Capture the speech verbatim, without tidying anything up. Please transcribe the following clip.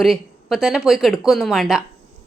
ഇപ്പം തന്നെ പോയി കെടുക്കൊന്നും വേണ്ട.